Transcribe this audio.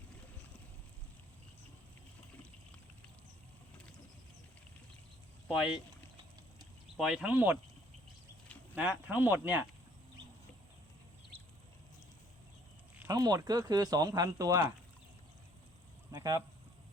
ปล่อยทั้งหมด นะทั้งหมดเนี่ย ทั้งหมดก็คือ 2,000 ตัว นะครับ